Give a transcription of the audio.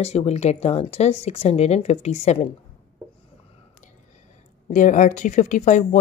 You will get the answer 657. There are 355